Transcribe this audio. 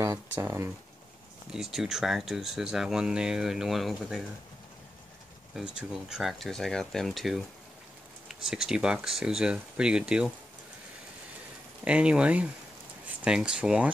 Got these two tractors. There's that one there and the one over there. Those two little tractors, I got them too. 60 bucks. It was a pretty good deal. Anyway, thanks for watching.